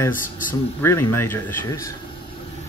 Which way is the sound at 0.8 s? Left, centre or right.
Centre.